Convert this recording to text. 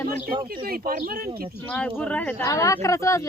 गुर राहिले. 11च वाजले.